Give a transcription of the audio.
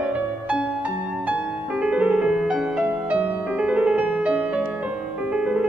(no speech)